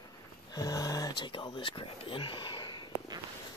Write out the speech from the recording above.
Take all this crap in.